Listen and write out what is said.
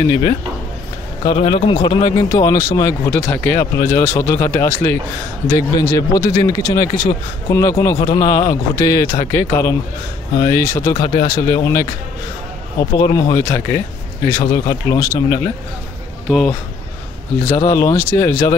নেবে, কারণ এরকম ঘটনা কিন্তু অনেক সময় ঘটে থাকে। আপনারা যারা সদরঘাটে আসলেই দেখবেন যে প্রতিদিন কিছু না কিছু কোনো না কোনো ঘটনা ঘটে থাকে, কারণ এই সদরঘাটে আসলে অনেক অপকর্ম হয়ে থাকে এই সদরঘাট লঞ্চ টার্মিনালে। তো যারা লঞ্চে যারা